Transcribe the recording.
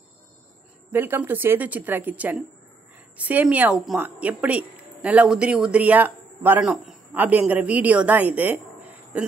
Welcome to Sethu Chitra kitchen. சேமியா உப்புமா எப்படி நல்லா உதிரி உதிரியாக வரணும் அப்படிங்கிற வீடியோ தான் இது.